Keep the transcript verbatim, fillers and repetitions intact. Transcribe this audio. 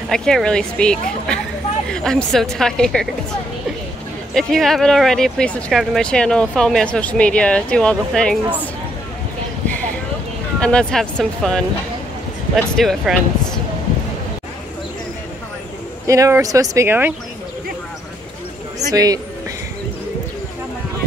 I can't really speak. I'm so tired. If you haven't already, please subscribe to my channel, follow me on social media, do all the things. And let's have some fun. Let's do it, friends. You know where we're supposed to be going? Sweet.